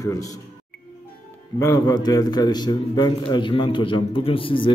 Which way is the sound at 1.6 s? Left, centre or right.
Centre.